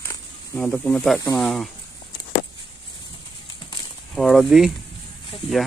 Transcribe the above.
ᱱᱚᱣᱟ ᱫᱚᱠᱚ ᱢᱮᱛᱟᱜ ᱠᱟᱱᱟ ᱦᱚᱲᱫᱤ᱾